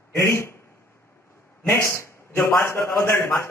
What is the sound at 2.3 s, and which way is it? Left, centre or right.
A man's voice, left.